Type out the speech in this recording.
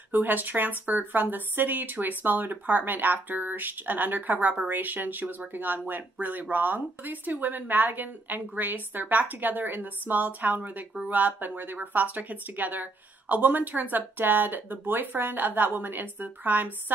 who has transferred from the city to a smaller department after an undercover operation she was working on went really wrong. So these two women, Maddigan and Grace, they're back together in the small town where they grew up and where they were foster kids together. A woman turns up dead. The boyfriend of that woman is the prime